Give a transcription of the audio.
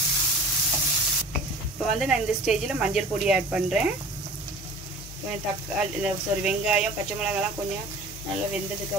இப்போ வந்து நான் இந்த ஸ்டேஜில் மஞ்சள் பொடி ஆட் பண்ணுறேன். தக்காளி, சாரி, வெங்காயம் பச்சை மிளகாலாம் கொஞ்சம் நல்லா வெந்ததுக்கு.